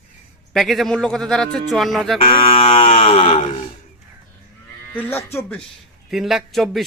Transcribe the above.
প্যাকেজের মূল্য কত দাঁড়াচ্ছে? 54,000 করে। 3,24,000। 3,24,000।